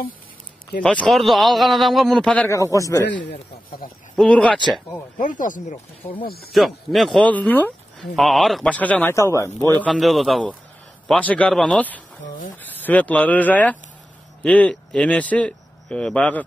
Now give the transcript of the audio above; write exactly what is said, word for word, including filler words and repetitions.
Кочкорду алган адамга муну подарка кылып кошуп берет. Жөн берип коем, подарка. Бул ургачы. Ооба, көрүп атасың, бирок формасы. Жок, мен козуну арык, башка жагын айта албайм. Бою кандай болот ал. Башы горбонос, светло рыжая и эмеси баягы.